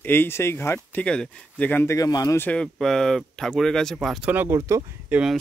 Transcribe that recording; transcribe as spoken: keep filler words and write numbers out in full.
এই সেই ঘাট, ঠিক আছে, যেখান থেকে মানুষে ঠাকুরের কাছে প্রার্থনা করতো এবং।